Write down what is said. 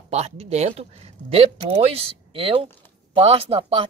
Parte de dentro. Depois eu passo na parte